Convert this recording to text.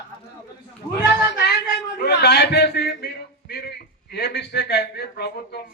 దయచేసి మీరు ఏ మిస్టేక్ అయింది ప్రభుత్వం.